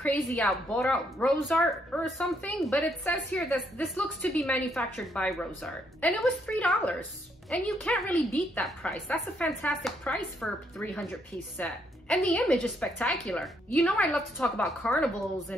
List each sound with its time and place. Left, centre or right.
0.0 s speech: centre